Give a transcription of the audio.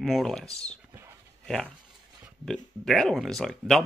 More or less. Yeah. But that one is like double.